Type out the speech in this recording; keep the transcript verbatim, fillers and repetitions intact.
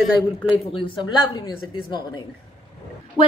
I will play for you some lovely music this morning. Well,